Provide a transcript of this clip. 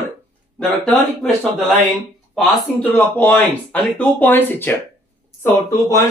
The vector equation of the line passing through the points అని 2 points ఇచ్చారు. So 2 points.